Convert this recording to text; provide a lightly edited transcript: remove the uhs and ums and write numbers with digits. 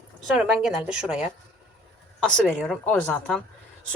Sonra ben genelde şuraya ası veriyorum. O zaten.